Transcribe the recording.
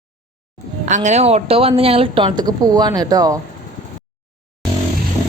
അങ്ങനെ ഓട്ടോ വന്ന് ഞങ്ങൾ ഇട്ടോണത്തേക്ക് പോവാണ് കേട്ടോ.